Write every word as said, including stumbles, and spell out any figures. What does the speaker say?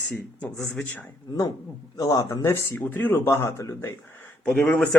Всі, ну, зазвичай. Ну, ладно, не всі, утрірую, багато людей. Подивилися.